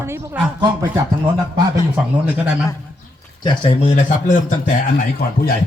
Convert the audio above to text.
อ่ะกล้องไปจับทางโน้นนะป้าไปอยู่ฝั่งโน้นเลยก็ได้ไหม แจกใส่มือเลยครับ เริ่มตั้งแต่อันไหนก่อนผู้ใหญ่